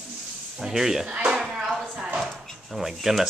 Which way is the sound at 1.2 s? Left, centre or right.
Centre.